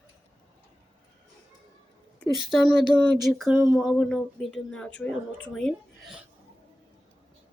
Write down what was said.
Göstermeden önce kanalıma abone olup bildirimleri açmayı unutmayın.